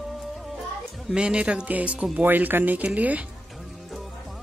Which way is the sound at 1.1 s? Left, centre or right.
Centre.